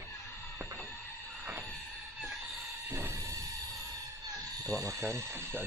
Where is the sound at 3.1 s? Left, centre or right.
Right.